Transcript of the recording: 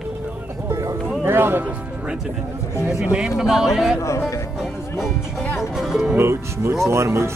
Harold, have you named them all yet? Mooch, Mooch 1, Mooch.